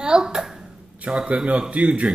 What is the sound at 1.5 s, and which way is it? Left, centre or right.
Speech, right.